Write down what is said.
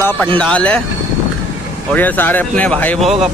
पंडाल है और ये सारे अपने भाई भोग।